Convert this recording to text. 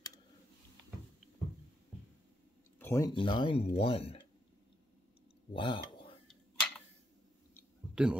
0.91. Wow. Didn't